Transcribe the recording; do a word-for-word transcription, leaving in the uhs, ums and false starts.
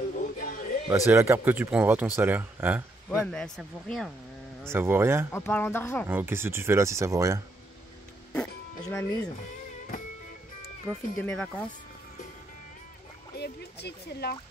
Bah c'est la carpe que tu prendras ton salaire, hein? Ouais, mais ça vaut rien. euh, Ça vaut rien? En parlant d'argent. Oh, qu'est-ce que tu fais là si ça vaut rien? Je m'amuse. Je profite de mes vacances. Elle est plus petite celle-là.